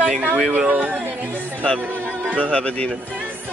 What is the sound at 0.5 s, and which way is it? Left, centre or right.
Speech, right.